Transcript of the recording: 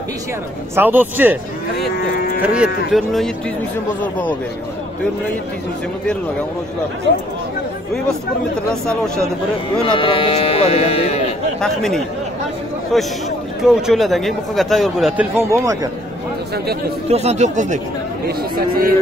5,5. Savdosichi? 47. 47, 4 million 700 ming so'm bozor baho bergan. 4 million 700 ming so'mga berilmagan urg'ochilar. Bo'yi 1 metrdan sal oshadi, biri 10 atrofida chiqib qoladigan deydi. Taxminiy. Xo'sh, 2-3 oylardan keyin buqaga tayyor bo'ladi. Telefon bormi aka? 99. 99lik. 587.